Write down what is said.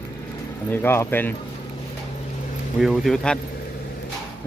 อันนี้ก็เป็น วิวทิวทัศน์